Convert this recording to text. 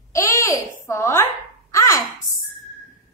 A for axe.